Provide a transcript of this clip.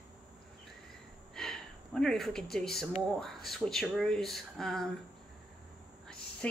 Wonder if we could do some more switcheroos. I think.